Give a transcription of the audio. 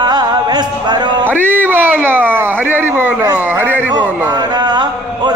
Hari ବୋଲ, ହରି ହରି ବୋଲ, ହରି ହରି ବୋଲ।